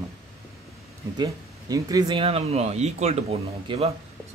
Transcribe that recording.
Okay, இன்க்ரீசிங்னா நம்ம equal to போடணும். ஓகேவா?